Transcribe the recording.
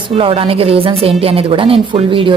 అవడానికి రీజన్స్ ఏంటి అనేది కూడా నేను ఫుల్ వీడియో.